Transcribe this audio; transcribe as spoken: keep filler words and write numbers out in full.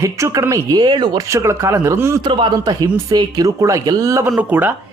ಹೆಚ್ಚು ಕಡಿಮೆ ಏಳು ವರ್ಷಗಳ ಕಾಲ ನಿರಂತರವಾದಂಥ ಹಿಂಸೆ, ಕಿರುಕುಳ ಎಲ್ಲವನ್ನು ಕೂಡ.